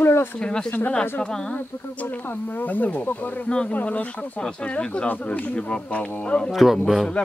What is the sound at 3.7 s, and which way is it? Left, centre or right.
Speech, left.